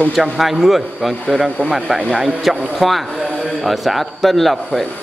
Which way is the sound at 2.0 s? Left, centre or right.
Centre.